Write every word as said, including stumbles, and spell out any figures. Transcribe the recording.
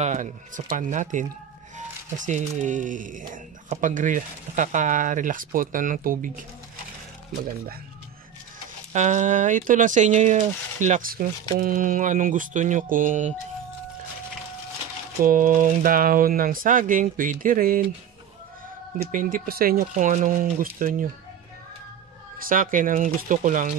Sa pan natin kasi nakapag nakaka-relax po ito ng tubig. Maganda. Ah, ito lang sa inyo, relax, no? Kung anong gusto nyo, kung kung dahon ng saging, pwede rin. Depende po sa inyo kung anong gusto nyo. Sa akin, ang gusto ko lang.